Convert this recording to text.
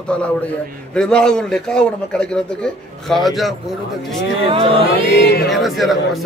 தாலாவுடைய ரிலாவும் லிகாவும் நம்ம கிடைக்கிறதுக்கு ஹாஜா மொயினுத்தீன் சிஷ்தி என்ன செய்யறாங்க?